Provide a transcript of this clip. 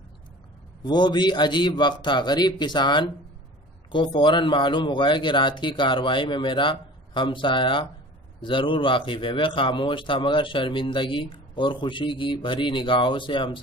वो भी अजीब वक्त था। गरीब किसान को फ़ौरन मालूम हो गया कि रात की कार्रवाई में मेरा हमसाया ज़रूर वाकिफ़ है। वह खामोश था, मगर शर्मिंदगी और खुशी की भरी निगाहों से।